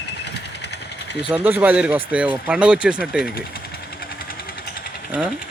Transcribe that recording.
ఈ సంతోష్ బాయ్ దగ్గరికి వస్తే ఒక పండగ వచ్చేసినట్టే ఈయనకి. ఆ?